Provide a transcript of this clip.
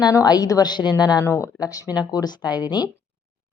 ನಾನು 5 ವರ್ಷದಿಂದ ನಾನು ಲಕ್ಷ್ಮಿನ ಕೂರಿಸ್ತಾ ಇದ್ದೀನಿ.